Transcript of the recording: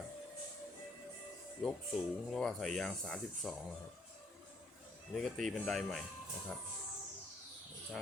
ยกสูงเพราะว่าใส่ยาง 32นะครับ นี่ก็ตีบันไดใหม่นะครับ ช่าง